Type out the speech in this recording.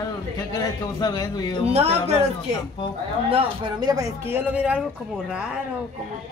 ¿Qué crees que vos estás viendo? Yo No, pero es que tampoco. No, pero mira, pues es que yo lo miro algo como raro, como.